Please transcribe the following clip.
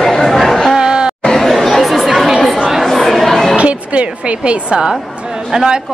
This is the kids size. Kids gluten-free pizza. And I've got